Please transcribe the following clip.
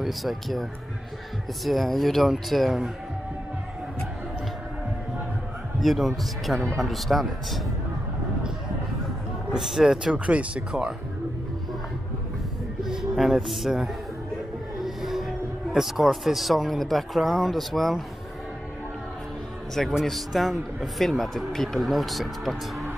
It's like you don't kind of understand it. It's a too crazy car, and it's a Scarface song in the background as well. It's like when you stand and film at it, people notice it, but.